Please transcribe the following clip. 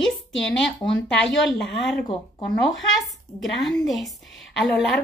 Tiene un tallo largo, con hojas grandes. A lo largo.